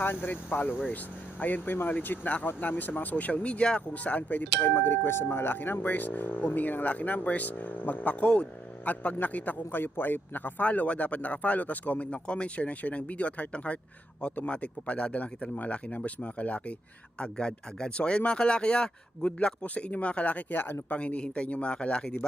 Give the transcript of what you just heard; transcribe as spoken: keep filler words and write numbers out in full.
hundred followers. Ayan po yung mga legit na account namin sa mga social media kung saan pwede po kayo mag-request sa mga lucky numbers, humingi ng lucky numbers, magpa-code. At pag nakita kong kayo po ay naka-follow, ah, dapat naka-follow, tapos comment ng comment, share ng share ng video at heart ng heart, automatic po padadalang kita ng mga lucky numbers mga kalaki agad-agad. So ayan mga kalaki, ah, good luck po sa inyo mga kalaki. Kaya ano pang hinihintay nyo mga kalaki, di ba?